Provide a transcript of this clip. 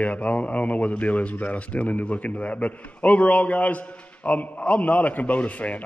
Up. I don't know what the deal is with that. I still need to look into that. But overall, guys, I'm not a Kubota fan.